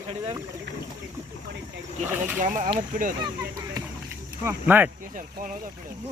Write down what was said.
કેસર આમ જ પડ્યો હતો. માર. કેસર ફોન હતો પડ્યો.